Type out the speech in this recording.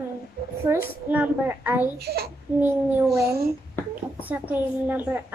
First number ay Minuend at second number.